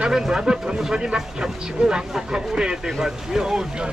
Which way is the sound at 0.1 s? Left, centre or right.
Centre.